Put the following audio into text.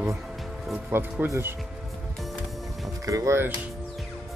Вот подходишь, открываешь.